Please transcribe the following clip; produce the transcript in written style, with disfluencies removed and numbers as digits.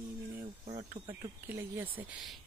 মানে ওপৰত থোপা থুপকি লাগি আছে।